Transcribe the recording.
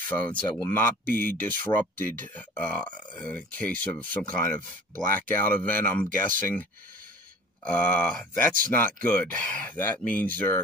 Phones that will not be disrupted in case of some kind of blackout event, I'm guessing. That's not good. That means there